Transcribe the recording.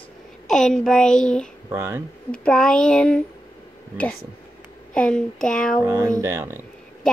And Brian. Missing. And Downey. Brian Downey.